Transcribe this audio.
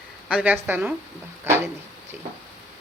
అది వేస్తాను. కాలింది చెయ్యి.